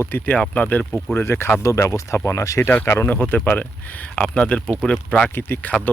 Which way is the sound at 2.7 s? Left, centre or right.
Left.